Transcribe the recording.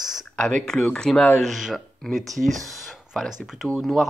Avec le grimage métis, enfin là c'était plutôt noir.